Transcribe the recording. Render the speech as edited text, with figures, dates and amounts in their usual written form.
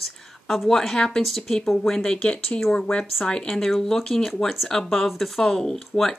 Of what happens to people when they get to your website and they're looking at what's above the fold, what